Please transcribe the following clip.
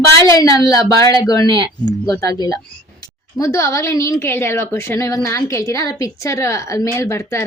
ಬಾಳೆಹಣ್ಣಲ್ಲ, ಬಾಳೆಗೊನೆ. ಗೊತ್ತಾಗ್ಲಿಲ್ಲ ಮುದ್ದು. ಅವಾಗಲೇ ನೀನ್ ಕೇಳ್ದೆ ಅಲ್ವಾ ಕ್ವಶನ್, ಇವಾಗ ನಾನ್ ಕೇಳ್ತೀನಿ. ಅದ್ರ ಪಿಕ್ಚರ್ ಮೇಲೆ ಬರ್ತಾ.